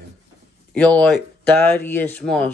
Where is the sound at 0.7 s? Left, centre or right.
Centre.